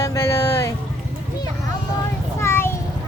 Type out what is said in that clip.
ดินไปเลย เอามอเตอร์ไซค์